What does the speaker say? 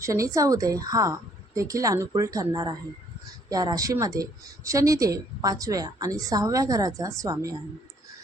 शनीचा उदय हा देखील अनुकूल ठरणार आहे. या राशीमध्ये शनिदेव पाचव्या आणि सहाव्या घराचा स्वामी आहे.